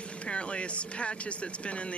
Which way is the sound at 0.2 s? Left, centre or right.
Left.